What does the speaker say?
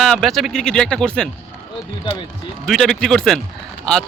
বেচা বিক্রি কি দুই একটা করছেন? দুইটা বেচছি। দুইটা বিক্রি করছেন। আচ্ছা।